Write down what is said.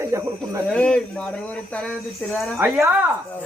కొడుకున్నా. అయ్యా.